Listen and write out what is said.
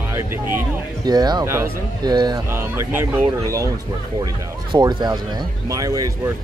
To 80. Yeah, okay. Thousand. Yeah. Like my motor alone is worth 40,000. 40,000, eh? My way's worth